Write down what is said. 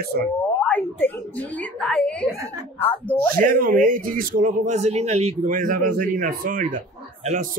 Sólida. Oh, entendi, tá aí. Adorei. Geralmente eles colocam vaselina líquida, mas a vaselina sólida, ela só